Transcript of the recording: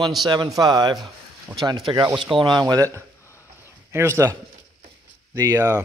175. We're trying to figure out what's going on with it. Here's the